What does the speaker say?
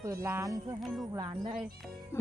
เปิดร้านเพื่อให้ลูกหลานได้